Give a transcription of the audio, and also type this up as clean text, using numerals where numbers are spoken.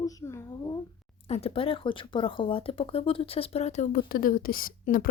Знову. А тепер я хочу порахувати, поки я буду це збирати, ви будете дивитись. Наприклад,